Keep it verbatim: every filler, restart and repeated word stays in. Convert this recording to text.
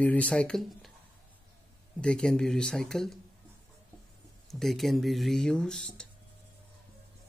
Be recycled, they can be recycled, they can be reused.